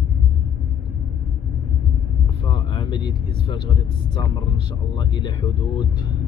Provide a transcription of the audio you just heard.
فعملية الإسفلت غادي تستمر إن شاء الله إلى حدود.